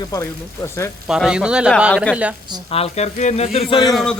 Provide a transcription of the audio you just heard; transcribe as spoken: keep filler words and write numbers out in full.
പറയുന്നു, പക്ഷേ പറയുന്നതല്ല, അപ്പൊ ആഗ്രഹമില്ല. ആൾക്കാർക്ക് എന്നെ തിരിച്ചറിയുന്നു.